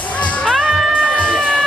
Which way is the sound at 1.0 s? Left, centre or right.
Left.